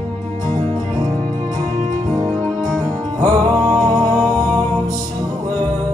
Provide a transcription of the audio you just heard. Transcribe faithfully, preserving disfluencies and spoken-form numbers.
Oh, silhouette.